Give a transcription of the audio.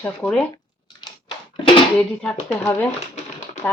করে রেডি থাকতে হবে।